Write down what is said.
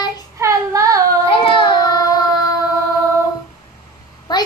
Hello. Hello.